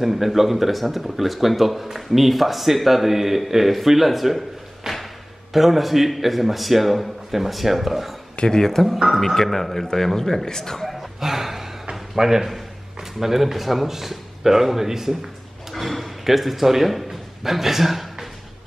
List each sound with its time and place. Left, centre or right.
0.0 s speech: centre
4.9 s a sound: centre
5.5 s speech: centre
8.5 s speech: centre
8.8 s speech: centre
9.2 s speech: centre
10.9 s dog: centre
11.9 s a sound: centre
13.2 s a man's voice: centre
15.7 s a sound: centre